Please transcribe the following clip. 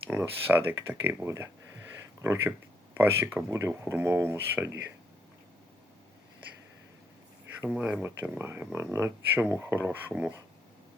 У нас садик такий буде. Коротше, пасіка буде в хурмовому саді. Що маємо, те маємо. На цьому хорошому.